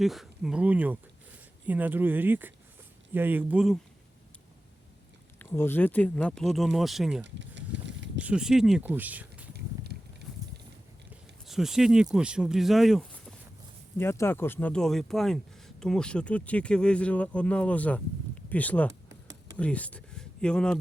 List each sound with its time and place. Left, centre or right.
0.0 s speech: centre
5.4 s speech: centre
7.3 s a sound: right
8.2 s speech: centre
9.5 s a sound: right
11.4 s speech: centre